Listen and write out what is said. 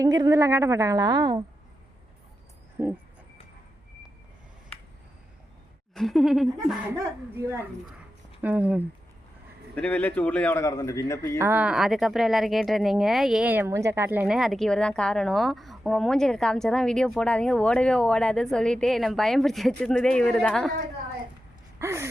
இங்கேருந்துலாம் காட்ட மாட்டாங்களா? ഇതിന് വലിയ ചൂടിൽ ഞാൻ അവിടെ കടന്നുണ്ട്. പിന്നെ ഇപ്പൊ ഈ அதுக்கப்புறம் எல்லாரும் கேட்டிருந்தீங்க ஏன் என் மூஞ்ச காட்டலன்னு. அதுக்கு இவர் தான் காரணம். உங்கள் மூஞ்சில காமிச்சாதான் வீடியோ போடாதீங்க, ஓடவே ஓடாதுன்னு சொல்லிட்டு என்னை பயன்படுத்தி வச்சுருந்ததே இவர் தான்.